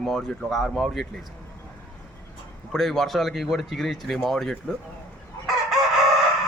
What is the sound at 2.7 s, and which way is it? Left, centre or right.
Speech, centre.